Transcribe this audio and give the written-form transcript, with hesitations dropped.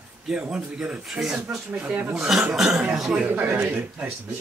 Yeah, I wanted to get a train. This is Mr. McDevitt. At 1 o'clock. Nice to meet you.